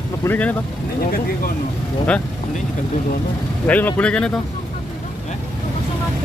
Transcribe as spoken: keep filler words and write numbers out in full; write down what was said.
Mlebune kene to? Ini nyegat ke kono. Hah? Ini nyegat ke kono. Lah iya mlebune kene to?